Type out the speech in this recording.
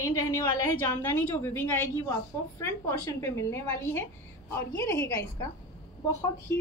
रहने वाला है। जामदानी जो विविंग आएगी वो आपको फ्रंट पोर्शन पे मिलने वाली है और ये रहेगा इसका बहुत ही